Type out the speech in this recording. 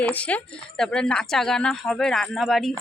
এসে তারপরে নাচা গানা হবে, রান্না বাড়ি।